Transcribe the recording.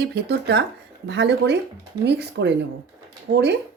ভেতরটা ভালো করে মিক্স করে নেব, করে।